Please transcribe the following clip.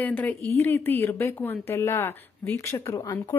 ಅಂದ್ರೆ ಈ ರೀತಿ ಇರಬೇಕು ಅಂತೆಲ್ಲ ವೀಕ್ಷಕರು.